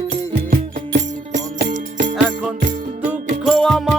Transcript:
রে কি ফন্দে। এখন দুঃখ আমার।